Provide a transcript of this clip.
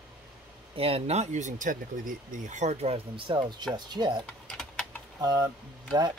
and not using technically the hard drives themselves just yet, that